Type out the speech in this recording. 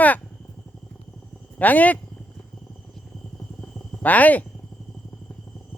ยังอีก ไป